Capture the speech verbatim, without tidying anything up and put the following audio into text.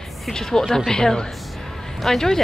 You just walked up a hill. I enjoyed it.